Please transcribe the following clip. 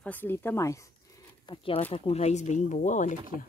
Facilita mais. Aqui ela tá com raiz bem boa, olha aqui, ó.